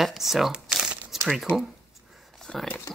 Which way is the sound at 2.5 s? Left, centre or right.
Centre.